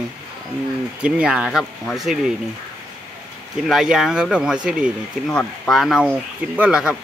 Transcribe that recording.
กินหญ้าครับ หอยเชอรี่นี่ กินหลายอย่างครับเด้อ หอยเชอรี่นี่ กินฮอดปลาเน่า กินเบิดล่ะครับ